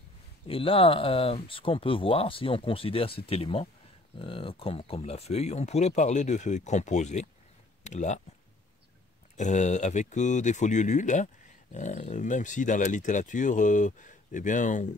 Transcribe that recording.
Et là, ce qu'on peut voir, si on considère cet élément comme la feuille, on pourrait parler de feuilles composées, là, avec des foliolules, hein, même si dans la littérature, eh bien,